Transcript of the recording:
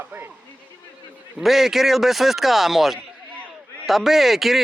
Бий, Кирил, без свистка можна. Та бий, Кирил.